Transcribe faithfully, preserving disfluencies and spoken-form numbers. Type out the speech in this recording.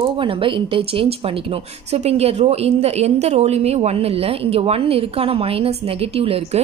ரோவை நம்ம இன்டர்சேஞ்ச் பண்ணிக்கணும். ஸோ இப்போ இங்கே ரோ இந்த எந்த ரோலையுமே ஒன் இல்லை, இங்கே ஒன் இருக்கு, ஆனால் மைனஸ் நெகட்டிவ்ல இருக்குது.